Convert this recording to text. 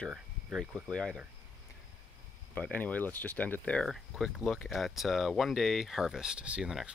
Very quickly either. But anyway, let's just end it there. Quick look at one day harvest. See you in the next one.